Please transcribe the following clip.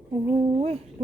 โอ้โห